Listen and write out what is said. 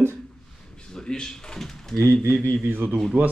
Wieso ich? Wieso du? Du hast